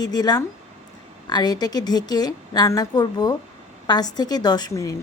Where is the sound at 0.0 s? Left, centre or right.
Centre.